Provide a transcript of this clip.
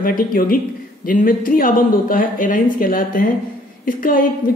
Aromatic यौगिक जिनमें त्रिआबंध होता है एराइन्स कहलाते हैं। इसका एक